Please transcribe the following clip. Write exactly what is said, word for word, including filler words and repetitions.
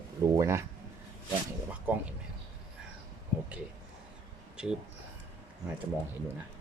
ดูไว้นะ มองเห็นหรือว่ากล้องเห็นไหม โอเค ชื่อ น่าจะมองเห็นอยู่นะ